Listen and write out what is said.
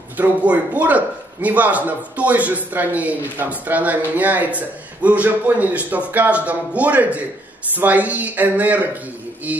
В другой город, неважно, в той же стране или там страна меняется, вы уже поняли, что в каждом городе свои энергии. И